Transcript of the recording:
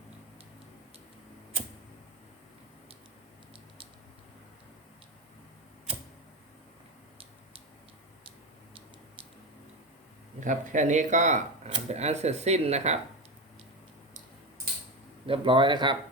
ครับแค่นี้ก็เป็นอันเสร็จสิ้นนะครับ เรียบร้อยนะครับ